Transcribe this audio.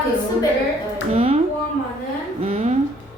그 습에 포함하는.